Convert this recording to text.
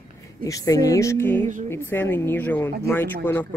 И штанишки, и цены ниже. Он. Маечку она в